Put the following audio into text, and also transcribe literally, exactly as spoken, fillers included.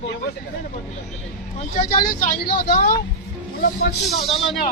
पंचेचाळीस सांगितलं होतं, मला पस्तीस हजारला न्या.